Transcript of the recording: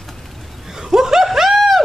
Woohoo!